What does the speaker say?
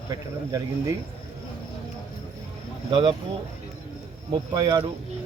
పెట్టడం జరిగింది. దాదాపు 36.